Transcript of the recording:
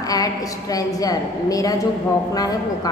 Eight stranger, मेरा जो भौंकना है वो।